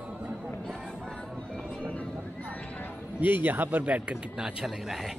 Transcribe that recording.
ये यहाँ पर बैठकर कितना अच्छा लग रहा है।